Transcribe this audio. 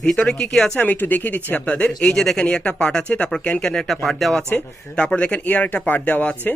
ভিতরে কি কি আছে আমি একটু দেখিয়ে দিচ্ছি আপনাদের। এই যে দেখেন এই একটা পার্ট আছে, তারপর ক্যান ক্যানের একটা পার্ট দেওয়া আছে, তারপর দেখেন এই আর একটা পার্ট দেওয়া আছে।